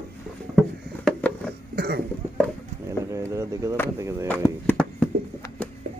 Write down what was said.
এই জায়গায় দেখে যাবে, দেখে যাবে। ওই।